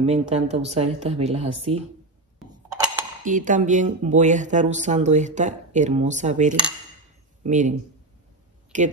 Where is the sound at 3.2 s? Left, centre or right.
Right.